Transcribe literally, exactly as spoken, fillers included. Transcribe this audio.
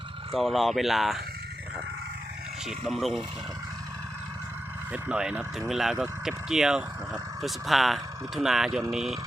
ก็รอเวลานะครับ ฉีดบำรุงนะครับ นิดหน่อยนะครับ ถึงเวลาก็เก็บเกี่ยวนะครับพฤษภามิถุนายนนี้